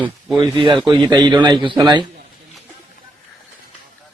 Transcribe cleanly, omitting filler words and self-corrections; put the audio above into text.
কইছি আর কই গীতা ইরো নাই, কিছু নাই।